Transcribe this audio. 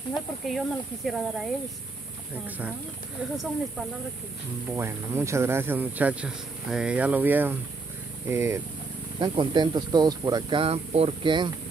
No es porque yo no lo quisiera dar a ellos. Exacto. Ajá. Esas son mis palabras. Bueno, muchas gracias, muchachos. Ya lo vieron. Están contentos todos por acá porque